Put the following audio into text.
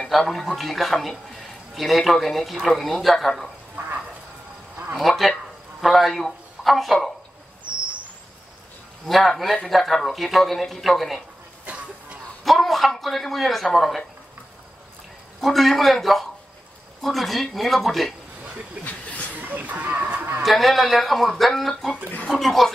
Taabul yu gudd yi nga xam ni kii day toogee ne kii toogee nii ñu jàkkaarloo, mu teg plat yu am solo, ñaar ñu nekk jàkkaarloo, kii tooge ne kii tooge ne, pour mu xam ku ne li mu yéene sa morom rek. Kuddu yi mu leen jox, kuddu gi nii la guddee, te nee na leen amul benn kuddu ko.